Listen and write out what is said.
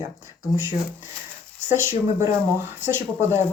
Тому що все, що ми беремо, все, що попадає в